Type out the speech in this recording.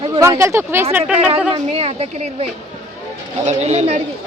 వంకాయలు తక్కువ వేసినట్టున్నారు కదా. అర్ధ కిలో 20.